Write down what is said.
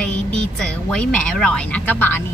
Đi chợ với mẹ rồi nè các bạn.